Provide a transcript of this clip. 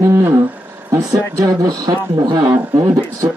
Mina isa jabu ha muha.